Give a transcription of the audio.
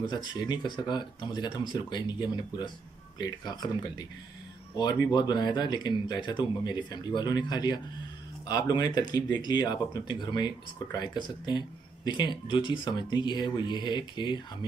के साथ शेयर नहीं कर सका, इतना मज़े का था, मुझसे रुका ही नहीं गया, मैंने पूरा प्लेट खा ख़त्म कर दी। और भी बहुत बनाया था, लेकिन ज़ाहिर था तो मेरे फैमिली वालों ने खा लिया। आप लोगों ने तरकीब देख ली, आप अपने अपने घरों में इसको ट्राई कर सकते हैं। देखें, जो चीज़ समझने की है वो ये है कि हमें।